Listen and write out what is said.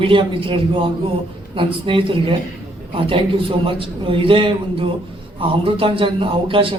Media ಮಿತ್ರರಿಗೂ ಹಾಗೂ ನನ್ನ ಸ್ನೇಹಿತರಿಗೆ thank you so much. ಇದೇ ಒಂದು ಅಮೃತಾಂಜನ್ ಅವಕಾಶ.